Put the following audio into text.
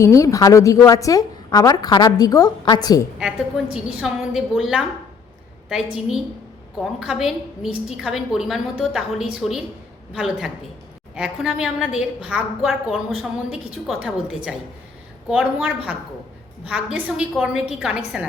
চিনির ভালো দিকও আছে, আবার খারাপ দিকও আছে। এতক্ষণ চিনি সম্বন্ধে বললাম, তাই চিনি কম খাবেন, মিষ্টি খাবেন পরিমাণ মতো, তাহলেই শরীর ভালো থাকবে। এখন আমি আপনাদের ভাগ্য আর কর্ম সম্বন্ধে কিছু কথা বলতে চাই। কর্ম আর ভাগ্য, ভাগ্যের সঙ্গে কর্মের কি কানেকশান?